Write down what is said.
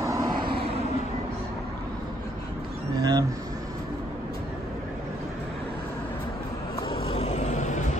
Yeah.